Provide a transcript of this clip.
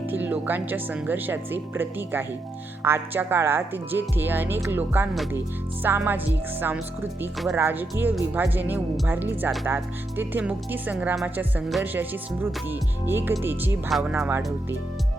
येथील लोकांच्या संघर्षाचे प्रतीक आहे. आजच्या काळात जेथे अनेक लोकांमध्ये सामाजिक, सांस्कृतिक व राजकीय विभाजने उभारली जातात, तेथे मुक्तीसंग्रामाच्या संघर्षाची स्मृती एकतेची भावना वाढवते.